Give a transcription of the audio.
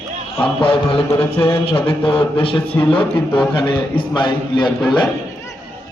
পাম্পায় ভালো করেছেন, সতীর্থ উদ্দেশ্যে ছিল, কিন্তু ওখানে ইসমাইল ক্লিয়ার করলেন।